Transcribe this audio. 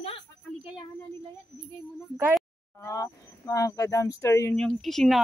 Kaligayahan na nila yan. Ibigay mo na. Guys, mga ka-dumpster, yun yung